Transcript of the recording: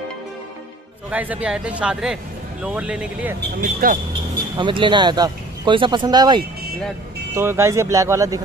तो गाइस अभी आए थे शाहदरे लोअर लेने के लिए, अमित लेने आया था। कोई सा पसंद आया भाई? ब्लैक। तो गाइस ये ब्लैक वाला दिख